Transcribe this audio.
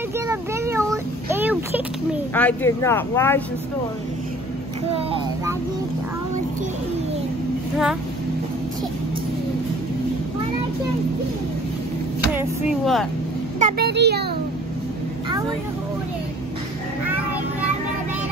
Get a video and you kick me. I did not. Why is your story? Cause I just almost kick you. Huh? Kick you. But I can't see. Can't see what? The video. I want to hold it.